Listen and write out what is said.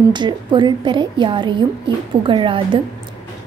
3. பொருள் பெற யாரையும் புகழாது.